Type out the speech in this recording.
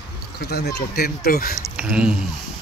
కొడుతుంది ఇట్లా టెంట్.